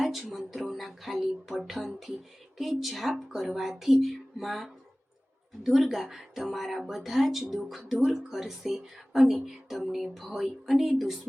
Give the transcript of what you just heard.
જ મંત્રોના ખાલી પઠનથી કે જાપ કરવાથી મા દુર્ગા તમારા બધા જ દુઃખ દૂર કરશે અને તમને ભય અને દુશ્મન.